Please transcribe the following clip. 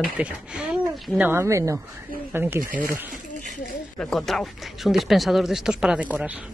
No, a mí no. Valen 15 euros. Lo he encontrado. Es un dispensador de estos para decorar.